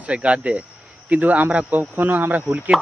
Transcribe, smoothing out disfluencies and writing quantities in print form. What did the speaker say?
সে গাদে, কিন্তু আমরা কখনো আমরা হুলকে।